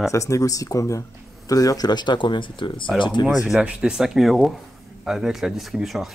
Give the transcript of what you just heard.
Ça se négocie combien? Toi d'ailleurs, tu l'as acheté à combien cette GT V6? Alors moi, je l'ai acheté 5000 euros avec la distribution.